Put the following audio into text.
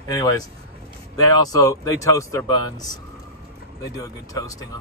Anyways, they toast their buns. They do a good toasting on